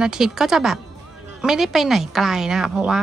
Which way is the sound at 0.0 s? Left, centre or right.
Centre.